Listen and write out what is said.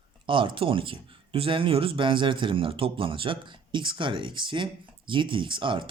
Artı 12. Düzenliyoruz. Benzer terimler toplanacak. X kare eksi 7x artı